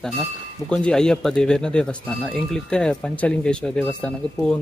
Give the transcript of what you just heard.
ಬುಕೊಂಜಿ ಅಯ್ಯಪ್ಪ ದೇವೆರ್ನ ದೇವಸ್ಥಾನ. ಎಂಕ್ಲಿತ್ತೆ ಪಂಚಲಿಂಗೇಶ್ವರ ದೇವಸ್ಥಾನಗ್.